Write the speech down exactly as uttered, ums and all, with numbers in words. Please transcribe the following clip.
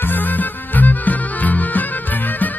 (no speech)